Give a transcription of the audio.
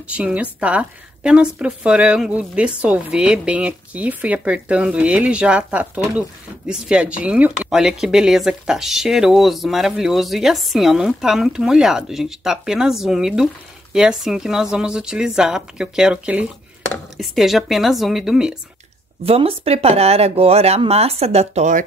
Minutinhos, tá? Apenas pro frango dissolver bem aqui, fui apertando ele, já tá todo desfiadinho. Olha que beleza que tá, cheiroso, maravilhoso. E assim, ó, não tá muito molhado, gente, tá apenas úmido. E é assim que nós vamos utilizar, porque eu quero que ele esteja apenas úmido mesmo. Vamos preparar agora a massa da torta.